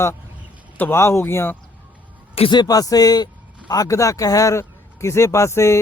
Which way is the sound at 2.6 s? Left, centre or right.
Left.